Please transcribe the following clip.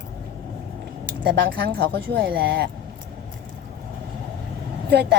แต่บางครั้งเขาก็ช่วยแหละ ช่วยแต่